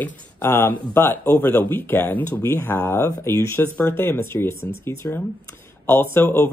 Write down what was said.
But over the weekend, we have Ayusha's birthday in Mr. Yasinski's room. Also over